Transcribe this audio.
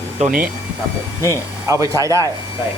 ตัวนี้ ครับผม นี่เอาไปใช้ได้ ใช่